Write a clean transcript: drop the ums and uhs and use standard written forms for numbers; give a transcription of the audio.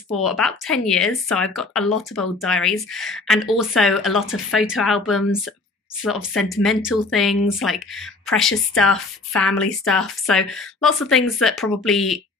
for about 10 years, so I've got a lot of old diaries and also a lot of photo albums, sort of sentimental things like precious stuff, family stuff. So lots of things that probably